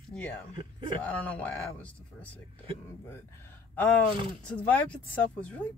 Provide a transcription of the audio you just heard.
Yeah. So I don't know why I was the first victim, but so the vibes itself was really